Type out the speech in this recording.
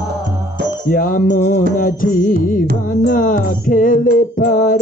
Yamuna Jivana Kele.